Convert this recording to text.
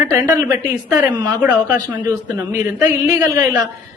టెండర్లు పెట్టి ఇస్తారేమో మాకు కూడా అవకాశం అని చూస్తున్నాం. మీరు ఇంత ఇల్లీగల్ గా ఇలా